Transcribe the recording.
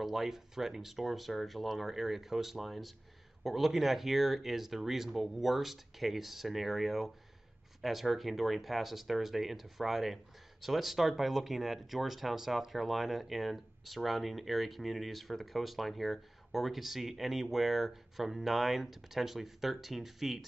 Life-threatening storm surge along our area coastlines. What we're looking at here is the reasonable worst case scenario as Hurricane Dorian passes Thursday into Friday. So let's start by looking at Georgetown, South Carolina and surrounding area communities for the coastline here, where we could see anywhere from 9 to potentially 13 feet.